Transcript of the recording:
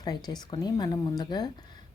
fry చేసుకుని మనం ముందుగా